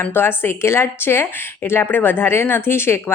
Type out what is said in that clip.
આમ તો આ શેકેલા જ છે, એટલે આપણે વધારે નથી શેકવા.